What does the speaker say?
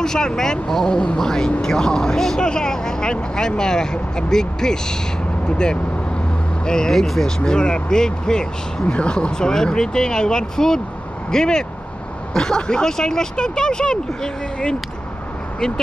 Man. Oh my gosh. Because I'm a big fish to them. Hey, Ernie, Big fish, man. You're a big fish. No. So everything I want food, give it. Because I lost 10,000 in.